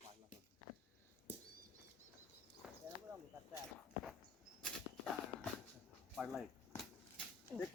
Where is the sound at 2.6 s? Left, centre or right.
Centre.